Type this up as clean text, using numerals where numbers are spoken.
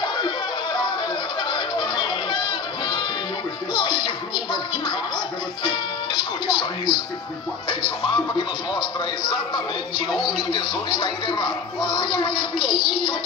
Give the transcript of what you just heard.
Poxa, que bando de maluco! Escute só isso. Eis o mapa que nos mostra exatamente onde o tesouro está enterrado. Olha, mas o que é isso? Um